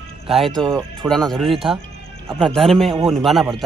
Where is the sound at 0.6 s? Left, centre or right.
Centre.